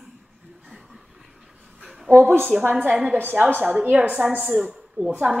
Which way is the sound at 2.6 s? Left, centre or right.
Right.